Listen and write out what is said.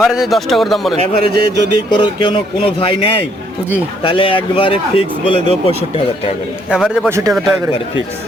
এভারেজে 10টা করে দাম বলেন। এভারেজে যদি কোনো ভাই নেয়, তাহলে একবারে ফিক্স বলে দেবো 65,000 টাকা করে। এভারেজে 65,000 টাকা করে। একবারে ফিক্স।